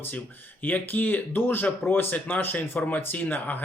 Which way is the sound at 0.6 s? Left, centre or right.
Left.